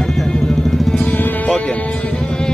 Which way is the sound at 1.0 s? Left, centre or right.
Left.